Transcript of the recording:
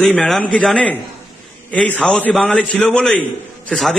এই ম্যাডাম কি জানে এই সাহসী বাঙালি ছিল বলেই সে স্বাধীন।